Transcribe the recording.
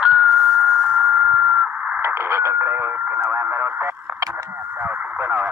3 Whisky November Hotel, Andrea, ciao, 59.